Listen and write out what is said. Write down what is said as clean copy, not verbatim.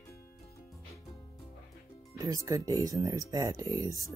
There's good days and there's bad days.